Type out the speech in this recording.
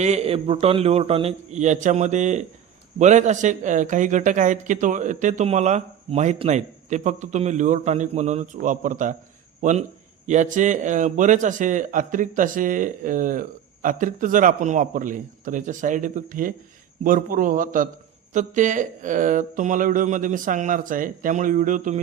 हे ब्रुटॉन liver tonic याच्यामध्ये बरेच असे काही घटक आहेत की ते तुम्हाला माहीत नाहीत, ते फक्त तुम्ही लिव्हर टॉनिक म्हणूनच वापरता. पण याचे बरेच असे अतिरिक्त जर आपण वापरले तर याचे साईड इफेक्ट हे भरपूर होतात. तर ते तुम्हाला व्हिडिओमध्ये मी सांगणारच आहे, त्यामुळे व्हिडिओ तुम्ही.